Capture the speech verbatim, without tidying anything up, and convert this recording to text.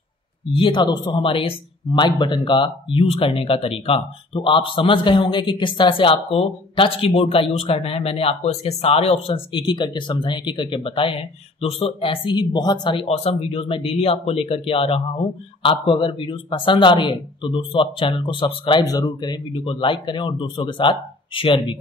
ये था दोस्तों हमारे इस माइक बटन का यूज करने का तरीका। तो आप समझ गए होंगे कि किस तरह से आपको टच कीबोर्ड का यूज करना है। मैंने आपको इसके सारे ऑप्शंस एक ही करके समझाए, एक ही करके बताए हैं। दोस्तों ऐसी ही बहुत सारी ऑसम वीडियोस मैं डेली आपको लेकर के आ रहा हूं। आपको अगर वीडियोस पसंद आ रही है तो दोस्तों आप चैनल को सब्सक्राइब जरूर करें, वीडियो को लाइक करें और दोस्तों के साथ शेयर भी करें।